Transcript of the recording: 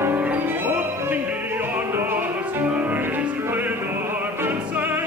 Looking beyond us, always in our.